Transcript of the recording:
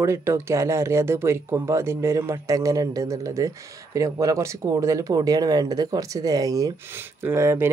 ഇട്ട് നോക്കിയാൽ അറിയാം അത് പൊരിക്കുമ്പോൾ അതിന്റെ ഒരു മട്ട എങ്ങനെ ഉണ്ട് എന്നുള്ളത്. പിന്നെ അതുപോലെ കുറച്ച് കൂടുതൽ പൊടിയാണ് വേണ്ടത്, കുറച്ച് തേങ്ങയും പിന്നെ.